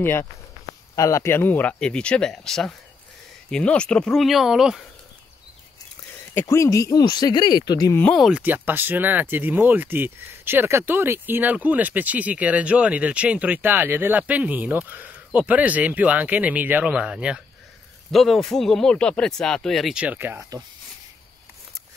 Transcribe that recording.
Alla pianura e viceversa. Il nostro prugnolo è quindi un segreto di molti appassionati e di molti cercatori in alcune specifiche regioni del centro Italia e dell'Appennino, o per esempio anche in Emilia-Romagna, dove è un fungo molto apprezzato e ricercato.